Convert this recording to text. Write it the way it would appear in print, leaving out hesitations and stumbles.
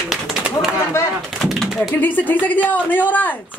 Acting ठीक से कीजिए और नहीं हो रहा है।